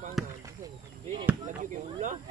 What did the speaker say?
Lagi kay ula.